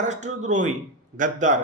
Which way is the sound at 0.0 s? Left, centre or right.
Right.